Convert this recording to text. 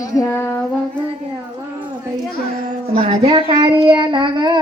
घ्यावा ग घ्यावा पैसा. माझ्या कार्याला ग.